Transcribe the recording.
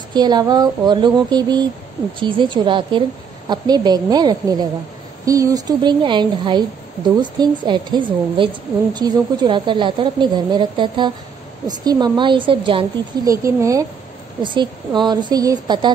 उसके अलावा और लोगों की भी चीज़ें चुरा कर अपने बैग में रखने लगा। He used to bring and hide those things at his home. वह उन चीज़ों को चुरा कर लाता और अपने घर में रखता था। उसकी मम्मा ये सब जानती थी, लेकिन वह उसे ये पता।